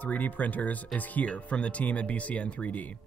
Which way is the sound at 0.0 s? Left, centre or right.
Left.